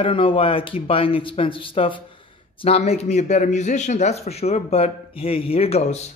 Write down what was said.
I don't know why I keep buying expensive stuff. It's not making me a better musician, that's for sure, but hey, here goes.